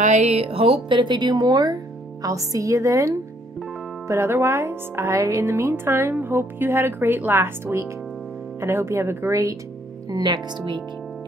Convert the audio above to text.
I hope that if they do more, I'll see you then. But otherwise, I, in the meantime, hope you had a great last week, and I hope you have a great next week.